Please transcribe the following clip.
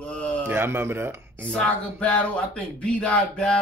Yeah, I remember that. Saga battle. I think B-Dot battle.